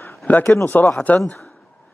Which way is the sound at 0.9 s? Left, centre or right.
Left.